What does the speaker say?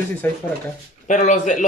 16 para acá. Pero los